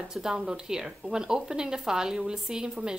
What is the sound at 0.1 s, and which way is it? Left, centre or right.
A woman's voice, centre.